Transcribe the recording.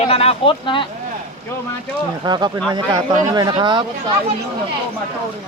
เป็นอนาคตนะฮะ นี่ครับก็เป็นบรรยากาศตอนนี้เลยนะครับ